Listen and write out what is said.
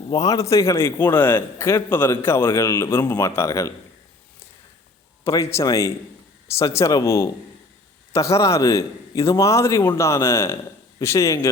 வார்த்தைகளை கூட கேட்பதற்கு அவர்கள் விரும்ப மாட்டார்கள். பிரச்சனை, சச்சரவு, தகராறு இது மாதிரி உண்டான விஷயங்கள்.